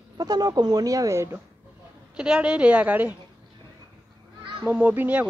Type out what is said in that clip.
Bata no kũmuonia wendo. Kĩrĩa arĩrĩaga rĩ, Mũmũmbi nĩ.